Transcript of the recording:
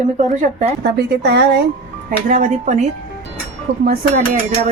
तुम्ही करू शकताय. आता आपली इथे तयार आहे हैदराबादी पनीर. खूप मस्त झाली हैदराबादी.